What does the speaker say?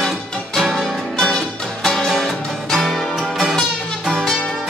(no speech)